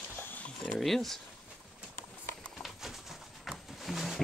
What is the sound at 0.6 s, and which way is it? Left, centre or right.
Speech, centre.